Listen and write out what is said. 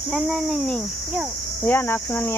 નહીં નહીં નહીં નહીં. યાન અક્ષ.